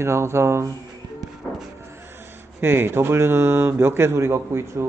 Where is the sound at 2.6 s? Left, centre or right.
Right.